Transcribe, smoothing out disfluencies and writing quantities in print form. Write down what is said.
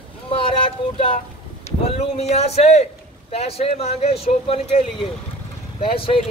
मारा कूटा। वल्लू मियाँ से पैसे मांगे शोपन के लिए, पैसे।